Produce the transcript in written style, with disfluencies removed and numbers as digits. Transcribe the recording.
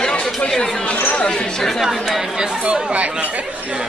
Pushes and shoves, it's every man just go right.